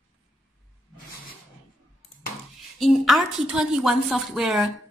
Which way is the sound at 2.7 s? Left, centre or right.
Centre.